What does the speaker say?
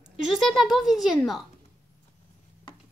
Je vous souhaite un bon visionnement.